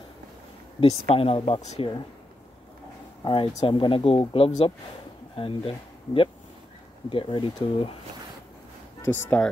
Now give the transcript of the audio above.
This final box here. Alright, so I'm gonna go gloves up and yep, get ready to start.